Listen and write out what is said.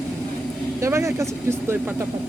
ते बघा कसं किसतोय पटापट.